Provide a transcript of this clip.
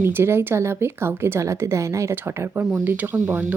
নিজেরাই জ্বালাবে, কাউকে জ্বালাতে দেয় না। এটা 6টার পর মন্দির যখন বন্ধ।